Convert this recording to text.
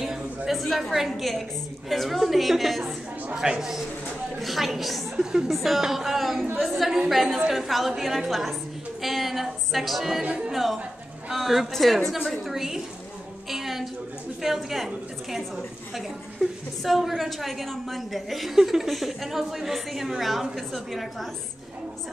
This is our friend Giggs. His real name is Gijs. Gijs. So this is our new friend that's going to probably be in our class. And Group 2. Attempt number 3, and we failed again. It's canceled again. So we're going to try again on Monday. And hopefully we'll see him around because he'll be in our class. So.